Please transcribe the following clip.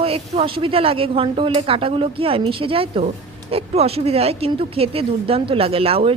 একটু অসুবিধা লাগে, ঘন্ট হলে কাঁটাগুলো কী হয় মিশে যায়, তো একটু অসুবিধা হয়, কিন্তু খেতে দুর্দান্ত লাগে। লাউয়ের।